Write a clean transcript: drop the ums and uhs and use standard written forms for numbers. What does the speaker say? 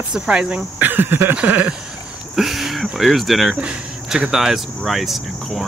That's surprising. Well, here's dinner. Chicken thighs, rice, and corn.